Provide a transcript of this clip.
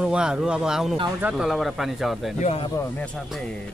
उहाँहरू अब आउनु आउँछ, तलबाट पानी चढ्दैन। यो अब मेयर साहबले।